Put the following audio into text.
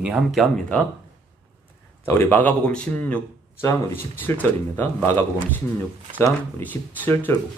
함께합니다. 자, 우리 마가복음 16장 우리 17절입니다. 마가복음 16장 우리 17절 볼까요?